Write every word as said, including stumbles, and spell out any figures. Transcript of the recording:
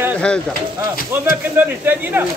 هذا. وما كنا لهتدينا.